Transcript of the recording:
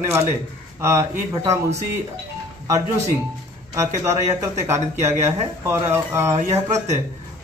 वाले ईंट भट्टा मुंशी अर्जुन सिंह के द्वारा यह कृत्य कारित किया गया है और यह कृत्य।